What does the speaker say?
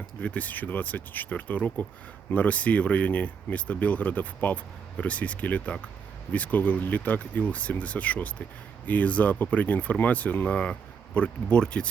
2024 року на Росії в районі міста Білгорода впав російський літак, військовий літак Іл-76. І за попередньою інформацією, на борті.